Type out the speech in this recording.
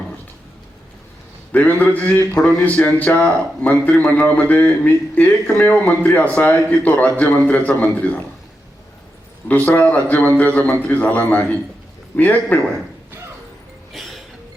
करतो. देवेंद्रजी फडणवीस यांच्या मंत्रिमंडळामध्ये मी एकमेव मंत्री असा आहे की तो राज्यमंत्र्याचा मंत्री झाला, दुसरा राज्यमंत्र्याचा मंत्री झाला नाही. मी एकमेव आहे.